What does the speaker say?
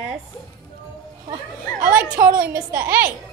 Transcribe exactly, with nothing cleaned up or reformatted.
I like totally missed that. Hey!